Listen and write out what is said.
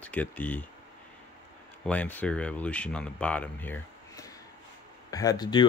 Let's get the Lancer Evolution on the bottom here. I had to do